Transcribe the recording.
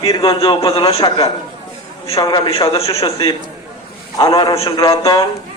পীরগঞ্জ উপজেলা শাখার সংগ্রামী সদস্য সচিব আনোয়ার হোসেন রতন।